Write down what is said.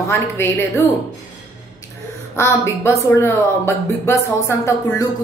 మొహానికి వేయలేదు. Big boss వాళ్ళు, big boss house అంతా కుళ్ళు.